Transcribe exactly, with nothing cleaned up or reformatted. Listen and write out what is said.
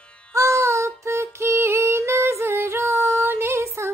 आपकी नजरों ने।